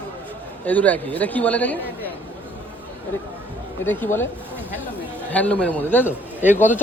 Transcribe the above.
এই দুটো একই। এটা কি বলে এটাকে? এটা কি বলে? হ্যান্ডলুমের মধ্যে, তাই তো? এই কত?